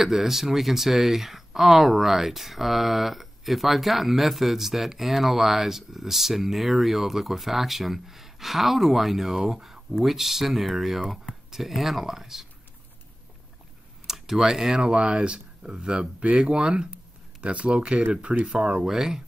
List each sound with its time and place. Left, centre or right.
0.0 s speech: centre
14.0 s a sound: centre
14.4 s speech: centre
14.9 s speech: right
18.8 s speech: centre